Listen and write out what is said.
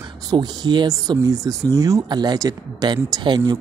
So here's Somizi's new alleged Ben 10 new